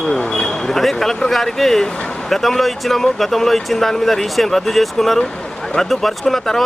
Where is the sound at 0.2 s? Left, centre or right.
Centre.